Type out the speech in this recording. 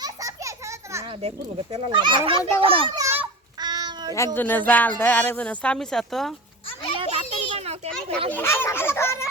একজনে জাল দেয়, আরেকজনে চামিচা তো।